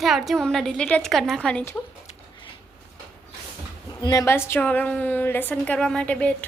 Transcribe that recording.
આવડતી, હું હમણાં ડિલીટ જ કરી નાખવાની છું. ને બસ જો, હવે હું લેસન કરવા માટે.